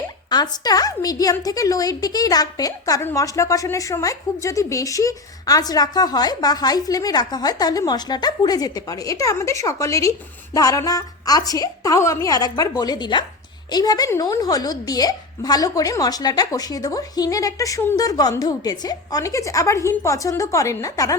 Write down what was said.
আঁচটা মিডিয়াম থেকে লোয়ের দিকেই রাখবেন, কারণ মশলা কষানোর সময় খুব যদি বেশি আঁচ রাখা হয় বা হাই ফ্লেমে রাখা হয় তাহলে মশলাটা পুড়ে যেতে পারে। এটা আমাদের সকলেরই ধারণা আছে, তাও আমি আর একবার বলে দিলাম। এইভাবে নুন হলুদ দিয়ে ভালো করে মশলাটা কষিয়ে দেবো। হিনের একটা সুন্দর গন্ধ উঠেছে। অনেকে আবার হিন পছন্দ করেন না, তারা